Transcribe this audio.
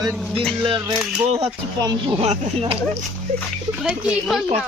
দিল্লারের বউ হচ্ছে পম্পম। ভাই কি?